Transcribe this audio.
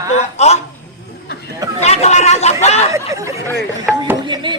ஆ? கேட்க வராதப்பா. ஐயோ, என்ன?